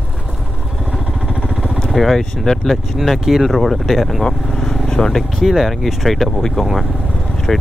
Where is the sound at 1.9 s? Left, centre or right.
Centre.